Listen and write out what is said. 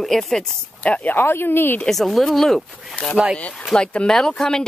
If it's all you need is a little loop, like the metal coming